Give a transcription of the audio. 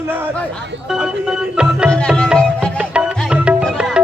டேய், டேய், டேய், டேய், டேய், டேய், டேய்.